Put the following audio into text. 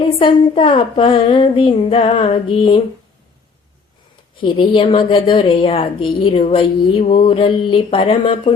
ಸಂತಾಪದಿಂದಾಗಿ. ಹಿರಿಯ ಮಗ ದೊರೆಯಾಗಿ ಇರುವ ಈ ಊರಲ್ಲಿ ಪರಮ.